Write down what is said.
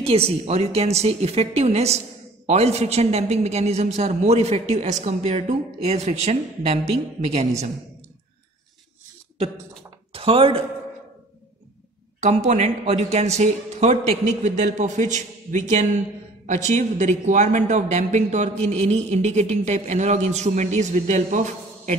Efficacy, or you can say effectiveness, oil friction damping mechanisms are more effective as compared to air friction damping mechanism. The third component, or you can say third technique with the help of which we can achieve the requirement of damping torque in any indicating type analog instrument is with the help of